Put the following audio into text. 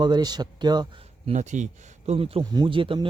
વગર એ શક્ય નથી. તો મિત્રો, હું જે તમને